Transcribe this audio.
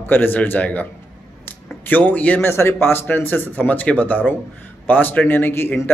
आपका रिजल्ट जाएगा। क्यों, ये मैं सारे पास्ट ट्रेंड से समझ के बता रहा हूँ। पास्ट ट्रेंड यानी कि इंटर।